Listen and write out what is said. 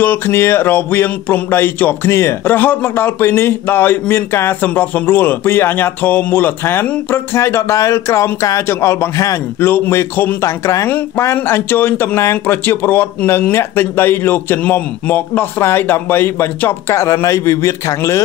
ល់គ្នារវាងព្រំដីជាប់គ្នា។ រហូតមកដល់ពេលនេះ ដោយមានការសម្របសម្រួលពីអាជ្ញាធរមូលដ្ឋាន ព្រឹកថ្ងៃដដែល ក្រោមការចង្អុលបង្ហាញ លោកមេឃុំតាំងក្រាំងបានអញ្ជើញតំណាងប្រជាពលរដ្ឋនិងអ្នកទិញដីលោកចិនមុំមកដោះស្រាយ ដើម្បីបញ្ចប់ករណីវិវាទខាងលើ។